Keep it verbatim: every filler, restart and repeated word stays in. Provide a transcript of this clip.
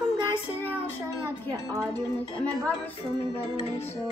Guys, today I'll show you how to get audio and my brother's filming, by the way, so.